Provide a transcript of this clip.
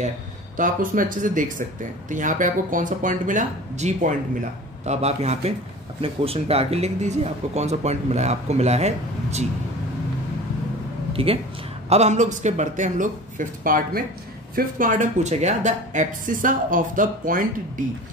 है, तो आप उसमें अच्छे से देख सकते हैं। तो यहाँ पे आपको कौन सा पॉइंट मिला, जी पॉइंट मिला। तो अब आप यहाँ पे अपने क्वेश्चन पे आके लिख दीजिए आपको कौन सा पॉइंट मिला है, आपको मिला है जी। ठीक है, अब हम लोग इसके बढ़ते हैं हम लोग फिफ्थ पार्ट में। फिफ्थ पार्ट में पूछा गया the abscissa of the point D.